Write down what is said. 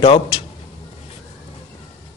Adopt.